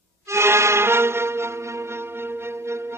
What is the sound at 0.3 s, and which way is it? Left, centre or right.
Music, right.